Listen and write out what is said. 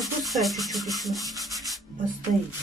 Пускай чуть-чуть еще постоит.